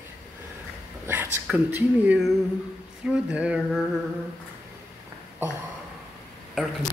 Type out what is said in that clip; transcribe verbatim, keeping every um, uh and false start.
Let's continue through there. Oh, air conditioning.